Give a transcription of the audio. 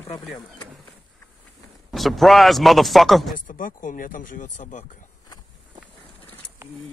Проблема. Surprise, motherfucker. Вместо бака у меня там живет собака. И